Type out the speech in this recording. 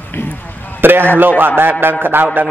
ព្រះលោកអត់ដែលដឹងក្តៅដឹង។